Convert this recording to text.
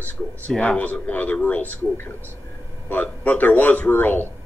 School, so I wasn't one of the rural school kids. But there was rural.